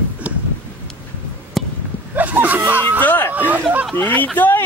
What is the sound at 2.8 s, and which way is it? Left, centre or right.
Speech, left.